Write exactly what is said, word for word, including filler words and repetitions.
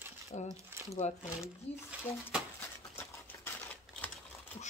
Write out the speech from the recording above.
Ватные диски.